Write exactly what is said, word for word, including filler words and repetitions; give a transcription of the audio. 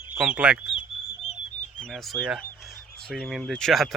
Комплект. Несу я своїм індичатам.